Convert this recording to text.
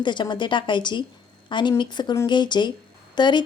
त्याच्यामध्ये टाकायची आणि मिक्स करून घ्यायचे. तरी.